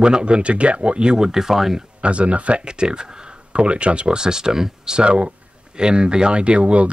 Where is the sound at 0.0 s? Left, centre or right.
Right.